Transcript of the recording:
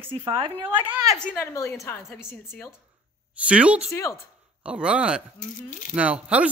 65, and you're like, ah, I've seen that a million times. Have you seen it sealed? Sealed? Sealed. All right. Now, how does